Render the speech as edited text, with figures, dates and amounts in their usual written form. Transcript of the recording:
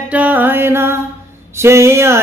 একটা আয়না, সেই।